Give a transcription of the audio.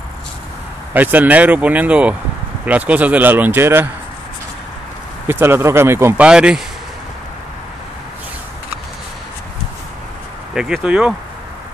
Ahí está el negro poniendo las cosas de la lonchera. Aquí está la troca de mi compadre. Y aquí estoy yo.